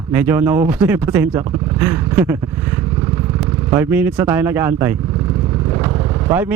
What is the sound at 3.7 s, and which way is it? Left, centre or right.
Speech, centre.